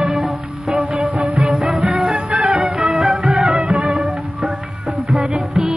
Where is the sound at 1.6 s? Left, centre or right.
Right.